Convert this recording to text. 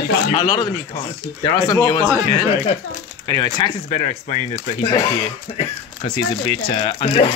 A lot of them you can't. There are some new ones you can. Anyway, Tax is better explaining this, but he's not here because he's a bit under the